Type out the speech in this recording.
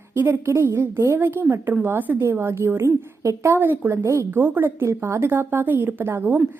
இதற்கிடையில் தேவகி மற்றும் வாசுதேவ் ஆகியோரின் 8வது குழந்தை கோகுலத்தில் பாதுகாப்பாக இருப்பதாகவும்